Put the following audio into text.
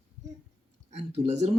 आणि तुला जर.